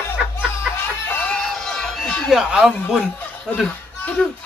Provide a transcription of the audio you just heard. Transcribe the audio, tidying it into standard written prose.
Ya ampun. Aduh, aduh.